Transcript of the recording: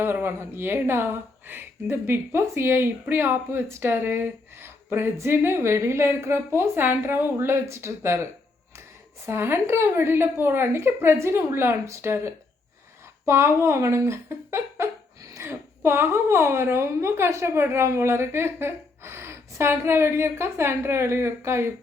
வருவானா? ஏடா இந்த பிக் பாஸ் ஏன் இப்படி ஆப்பு வச்சுட்டாரு? பிரஜின்னு வெளியில் இருக்கிறப்போ சாண்ட்ராவை உள்ளே வச்சுட்டு இருந்தாரு. சாண்ட்ரா வெளியில் போகிற அன்னைக்கு பிரஜினை உள்ளே அனுப்பிச்சிட்டாரு. பாவம் அவனுங்க, பாவம் அவன் ரொம்ப கஷ்டப்படுறான் போல இருக்கு. சாண்ட்ரா வெளியே இருக்கா, சாண்ட்ரா வெளியே இருக்கா.